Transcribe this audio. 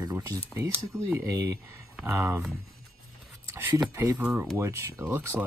Which is basically a sheet of paper which looks like.